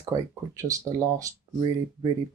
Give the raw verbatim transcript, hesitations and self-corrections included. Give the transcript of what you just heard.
Earthquake, which is the last really, really